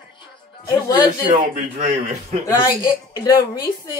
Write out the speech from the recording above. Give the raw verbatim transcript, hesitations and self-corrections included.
It was she don't be dreaming. Like it, the recent.